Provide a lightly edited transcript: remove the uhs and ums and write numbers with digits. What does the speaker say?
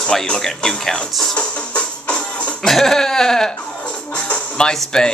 That's why you look at view counts. MySpace.